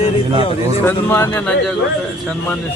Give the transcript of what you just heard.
ಸನ್ಮಾನ್ಯ ನಂಜೇಗೌಡ, ಸನ್ಮಾನ್ಯ.